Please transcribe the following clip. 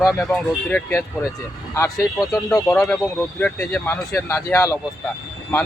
গরম এবং রৌদ্রের তেজ পড়েছে, আর সেই প্রচণ্ড গরম এবং রৌদ্রের তেজে মানুষের নাজেহাল অবস্থা।